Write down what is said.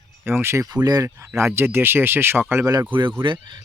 এবং সেই ফুলের রাজ্যের দেশে এসে সকালবেলা ঘুরে ঘুরে।